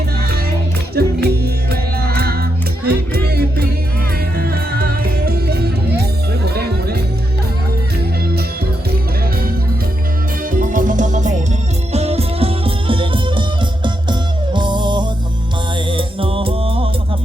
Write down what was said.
ไหน จะมีเวลาให้พี่ปีไหน เฮ้ยหมูเด้งหมูเด้ง หมูเด้ง หมูเด้ง หมูเด้ง โอ้ทำไมน้องทำ